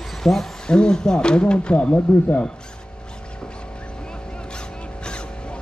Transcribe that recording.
Stop. Everyone stop. Everyone stop. Let Bruce out.